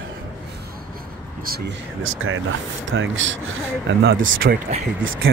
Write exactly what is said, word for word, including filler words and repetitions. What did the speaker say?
You see this kind of things, and now this straight ahead, this can.